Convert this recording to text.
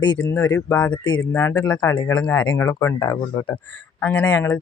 ഇരുന്ന് ഒരു ഭാഗത്ത് ഇരുന്നാണ്ടുള്ള കളികളും കാര്യങ്ങളൊക്കെ ഉണ്ടാവുള്ളൂ കേട്ടോ. അങ്ങനെ ഞങ്ങൾ.